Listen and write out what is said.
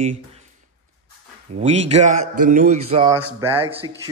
We got the new exhaust bag secure.